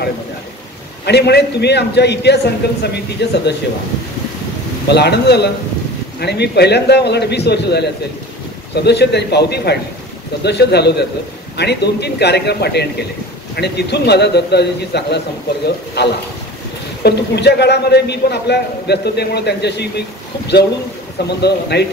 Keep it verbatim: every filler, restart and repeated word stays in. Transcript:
शाळेमध्ये आले आणि म्हणे तुम्ही आमच्या इतिहास संकलन समितीचे सदस्य व्हा. मला आनंद झाला आणि मी पहिल्यांदा, मला वीस वर्ष झाले असेल, सदस्य त्याची पावती फाडली, सदस्य झालो त्याचं आणि दोन तीन कार्यक्रम अटेंड केले आणि तिथून माझा दत्ताजीशी चांगला संपर्क आला. परंतु पुढच्या काळामध्ये मी पण आपल्या व्यस्ततेमुळे त्यांच्याशी मी खूप जवळून संबंध नाही.